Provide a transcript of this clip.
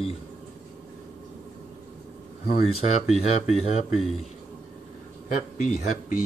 Oh, he's happy, happy, happy. Happy, happy.